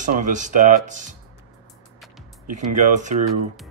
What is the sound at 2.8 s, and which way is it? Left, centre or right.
Speech, right.